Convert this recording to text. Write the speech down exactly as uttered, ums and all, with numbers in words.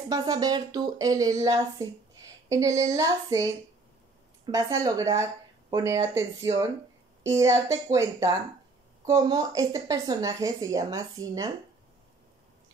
Vas a ver tú el enlace. En el enlace vas a lograr poner atención y darte cuenta cómo este personaje se llama Sina.